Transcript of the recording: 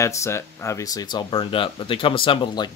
Set. Obviously, it's all burned up, but they come assembled like